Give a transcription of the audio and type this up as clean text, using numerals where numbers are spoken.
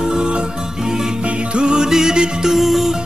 Diditu diditu.